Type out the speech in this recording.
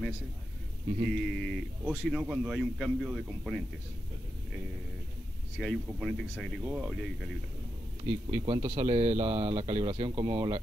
Meses. O si no, cuando hay un cambio de componentes. Si hay un componente que se agregó, habría que calibrarlo. ¿Y cuánto sale la calibración? ¿Cómo?